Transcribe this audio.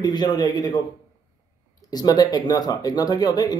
Division हो जाएगी। देखो इसमें आता है एग्नाथा। एग्नाथा क्या होता है?